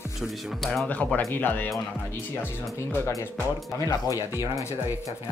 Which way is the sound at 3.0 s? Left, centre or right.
Left.